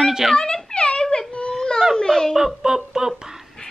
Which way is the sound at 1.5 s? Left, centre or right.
Centre.